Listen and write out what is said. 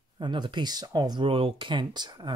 Another piece of Royal Kent.